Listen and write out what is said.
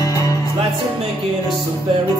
These lights are making her so very